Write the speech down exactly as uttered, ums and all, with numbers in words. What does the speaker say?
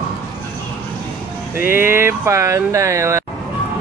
Eh, pandai lah.